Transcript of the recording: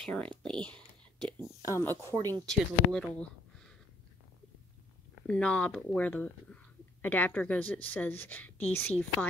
Apparently, according to the little knob where the adapter goes, it says DC5